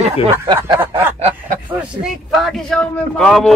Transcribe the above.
Vor Schreck parke ich auch mit dem Bravo.